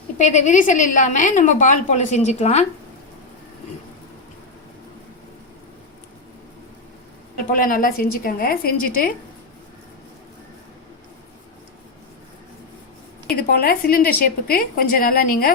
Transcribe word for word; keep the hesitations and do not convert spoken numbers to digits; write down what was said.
இப்போ இதை விரிசல் இல்லாமல் நம்ம பால் போல் செஞ்சுக்கலாம். போல் நல்லா செஞ்சுக்கோங்க. செஞ்சுட்டு இது போல் சிலிண்டர் ஷேப்புக்கு கொஞ்சம் நல்லா நீங்கள்.